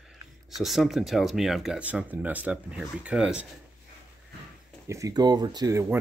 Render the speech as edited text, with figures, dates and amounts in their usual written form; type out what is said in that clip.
So something tells me I've got something messed up in here, because if you go over to the one